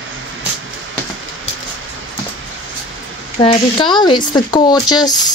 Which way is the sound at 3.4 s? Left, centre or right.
Left.